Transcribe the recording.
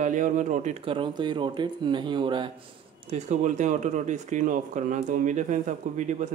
लिया और मैं रोटेट कर रहा हूँ तो ये रोटेट नहीं हो रहा है। तो इसको बोलते हैं auto rotate screen off करना। तो उम्मीद है फ्रेंड्स आपको वीडियो पसंद।